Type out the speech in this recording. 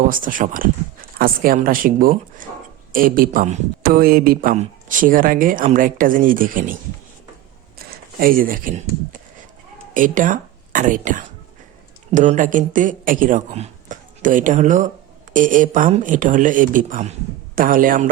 অবস্থা সবার? আজকে আমরা শিখব এবি পাম্প। তো এবি পাম্প শেখার আগে আমরা একটা জিনিস দেখে নিই। এই যে দেখেন, এটা আর এটা দুটোটা কিন্তু একই রকম। তো এটা হলো এ এ পাম্প, এটা হলো এবি পাম্প। তাহলে আমরা